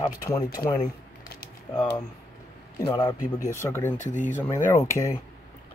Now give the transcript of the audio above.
Topps 2020. You know, a lot of people get suckered into these. I mean, they're okay.